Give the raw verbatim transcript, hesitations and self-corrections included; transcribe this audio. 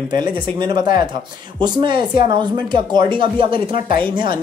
पहले, जैसे कि मैंने बताया था, उसमें ऐसे अनाउंसमेंट के अकॉर्डिंग अभी अगर इतना टाइम है आने।